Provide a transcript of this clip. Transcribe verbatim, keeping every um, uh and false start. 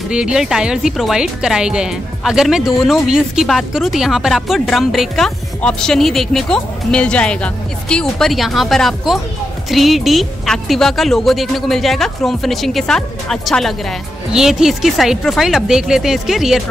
Radial tyres ही provide कराए गए हैं। अगर मैं दोनों व्हील्स की बात करूँ तो यहाँ पर आपको ड्रम ब्रेक का ऑप्शन ही देखने को मिल जाएगा। इसके ऊपर यहाँ पर आपको थ्री डी एक्टिवा का लोगो देखने को मिल जाएगा क्रोम फिनिशिंग के साथ, अच्छा लग रहा है। ये थी इसकी साइड प्रोफाइल। अब देख लेते हैं इसके रियर।